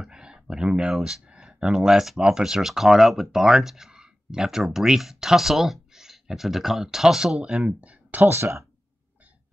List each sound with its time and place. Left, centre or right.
0.0 s a sound: centre
1.7 s speech: centre
7.5 s speech: right
8.2 s speech: right